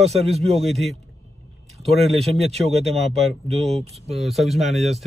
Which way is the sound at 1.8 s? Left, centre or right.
Right.